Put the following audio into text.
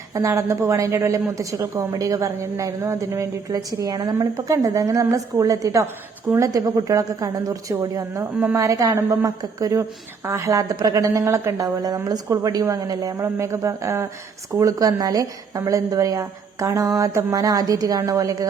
നടന്നു പോവാണ്. അതിന്റെ ഇടയിൽ മുത്തശ്ശികൾ കോമഡിയൊക്കെ പറഞ്ഞിട്ടുണ്ടായിരുന്നു. അതിന് വേണ്ടിയിട്ടുള്ള ചിരിയാണ് നമ്മളിപ്പോൾ കണ്ടത്. അങ്ങനെ നമ്മൾ സ്കൂളിലെത്തിട്ടോ. സ്കൂളിലെത്തിയപ്പോൾ കുട്ടികളൊക്കെ കണ്ണും തുറച്ച് ഓടി വന്നു. ഉമ്മമാരെ കാണുമ്പോൾ മക്കൾക്കൊരു ആഹ്ലാദ പ്രകടനങ്ങളൊക്കെ ഉണ്ടാവുമല്ലോ. നമ്മൾ സ്കൂൾ പഠിക്കുമ്പോൾ അങ്ങനെയല്ലേ. നമ്മളമ്മയൊക്കെ സ്കൂളിലേക്ക് വന്നാൽ നമ്മൾ എന്താ പറയുക, കാണാത്ത ഉമ്മാനെ ആദ്യമായിട്ട് കാണുന്ന പോലെയൊക്കെ.